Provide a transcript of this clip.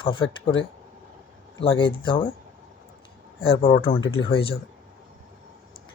Perfect করে লাগিয়ে দিতে হবে, এরপর অটোমেটিকলি হয়ে যাবে।